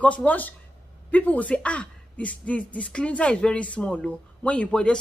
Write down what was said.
Because once people will say, ah, this cleanser is very small, oh. When you pour, there's